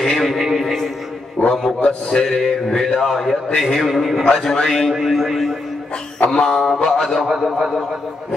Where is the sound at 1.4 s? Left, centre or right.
Left.